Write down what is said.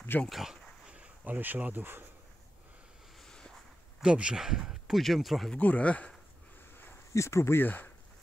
Dżonka, ale śladów. Dobrze, pójdziemy trochę w górę i spróbuję.